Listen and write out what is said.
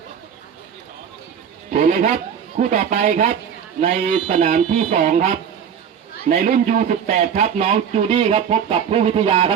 เชิญเลยครับ คู่ต่อไปครับ ในสนามที่2ครับ ในรุ่น U18 ครับ น้องจูดี้ครับ พบกับผู้วิทยาครับ